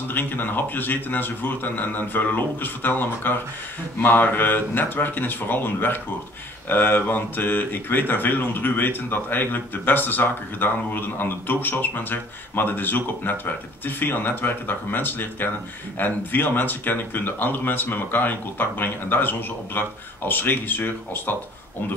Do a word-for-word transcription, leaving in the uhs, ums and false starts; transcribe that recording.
Drinken en hapjes eten enzovoort en, en, en vuile lolletjes vertellen aan elkaar. Maar uh, netwerken is vooral een werkwoord. Uh, want uh, ik weet en velen onder u weten dat eigenlijk de beste zaken gedaan worden aan de toog, zoals men zegt, maar dat is ook op netwerken. Het is via netwerken dat je mensen leert kennen en via mensen kennen kun je andere mensen met elkaar in contact brengen en dat is onze opdracht als regisseur, als stad, om de